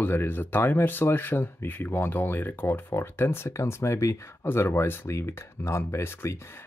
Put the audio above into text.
There is a timer selection if you want only record for 10 seconds maybe, otherwise leave it none basically.